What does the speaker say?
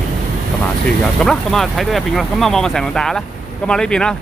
咁啊，書嘅咁啦，咁啊睇到入邊啦，咁啊望望成棟大廈啦，咁啊呢邊啦。